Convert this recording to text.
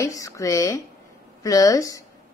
Square plus.